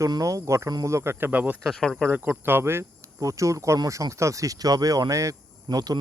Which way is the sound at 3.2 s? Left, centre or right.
Right.